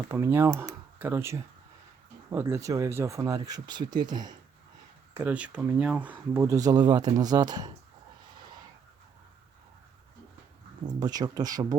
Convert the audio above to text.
Поміняв. Коротше, от для цього я взяв фонарик, щоб світити. Коротше, поміняв. Буду заливати назад в бачок то, що був.